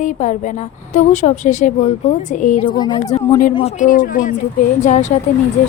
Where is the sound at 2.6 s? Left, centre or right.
Centre.